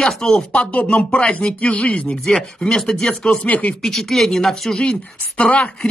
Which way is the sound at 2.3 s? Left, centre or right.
Left.